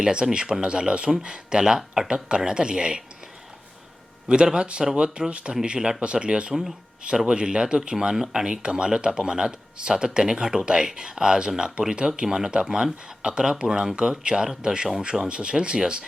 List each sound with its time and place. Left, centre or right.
0.0 s speech: centre
4.5 s speech: right